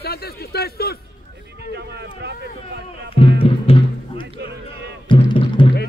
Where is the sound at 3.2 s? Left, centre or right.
Left.